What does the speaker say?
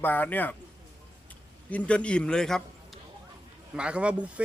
บาทเนี่ย กินจนอิ่มเลยครับ หมายความว่าบุฟเฟ